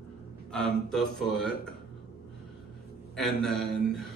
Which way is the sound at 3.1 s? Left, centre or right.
Centre.